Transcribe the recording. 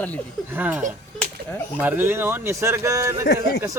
हा, मारलेली ना हो, निसर्ग कसं.